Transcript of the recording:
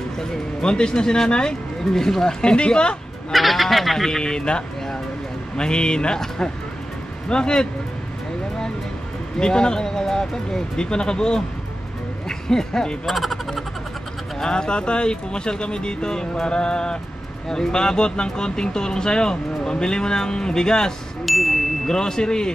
Buntis na si nanay? Hindi ba? Hindi pa? Ah, mahina. Mahina. Bakit? Di pa nakalakad eh. Di pa nakabuo. Di pa. Ah, tatay, pumasyal kami dito para magpaabot ng konting tulong sa'yo. Pambili mo ng bigas, grocery.